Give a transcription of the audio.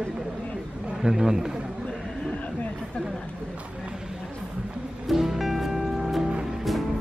これなんだ。